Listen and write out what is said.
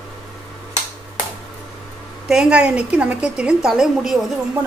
தேங்காய் எண்ணெய்க்கு நமக்கே தெரியும் தலைமுடியை வந்து ரொம்ப